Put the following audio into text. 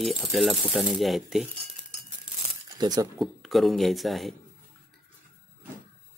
आपल्याला फुटाणे जे आहेत ते त्याचा कूट करून घ्यायचा आहे.